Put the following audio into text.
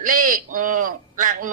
เลขหลัก